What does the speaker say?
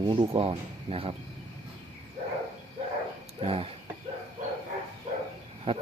ดูก่อนนะครับ